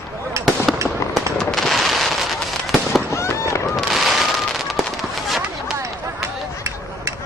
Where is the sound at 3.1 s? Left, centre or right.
Left.